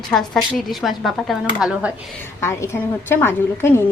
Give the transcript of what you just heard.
ঝাঁজ থাকলে ইলিশ মাছ ভাপাটা মানে ভালো হয়। আর এখানে হচ্ছে মাছগুলোকে নিয়ে।